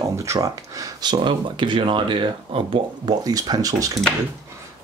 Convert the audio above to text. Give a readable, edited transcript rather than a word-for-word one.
On the track. So I hope that gives you an idea of what these pencils can do.